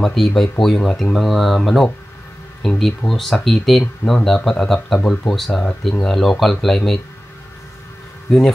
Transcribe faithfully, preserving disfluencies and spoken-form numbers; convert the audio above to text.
Matibay po yung ating mga manok. Hindi po sakitin, no? Dapat adaptable po sa ating uh, local climate.